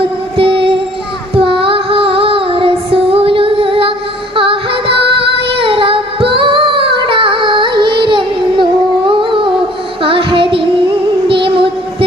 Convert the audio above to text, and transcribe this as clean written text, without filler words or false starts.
മുത്ത് ത്വാഹ റസൂലുള്ള അഹദായ റബ്ബോടായിരുന്നു അഹദിന്റെ മുത്ത്.